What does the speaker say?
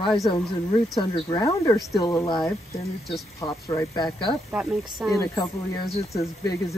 Rhizomes and roots underground are still alive, then it just pops right back up. That makes sense. In a couple of years, it's as big as